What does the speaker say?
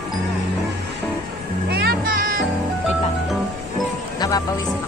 Wait lang. Napapawis.